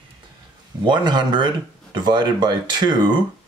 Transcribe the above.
100 divided by 2